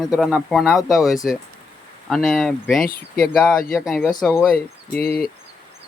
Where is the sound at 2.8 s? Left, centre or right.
Left.